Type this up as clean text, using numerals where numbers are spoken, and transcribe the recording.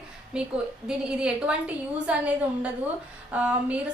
మీకు ఇది ఎటువంటి యూజ్ అనేది ఉండదు. మీరు.